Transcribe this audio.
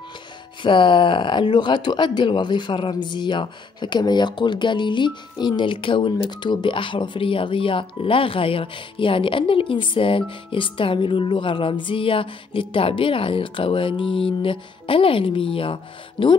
فاللغة تؤدي الوظيفة الرمزية، فكما يقول غاليلي إن الكون مكتوب بأحرف رياضية لا غير، يعني أن الإنسان يستعمل اللغة الرمزية للتعبير عن القوانين العلمية دون.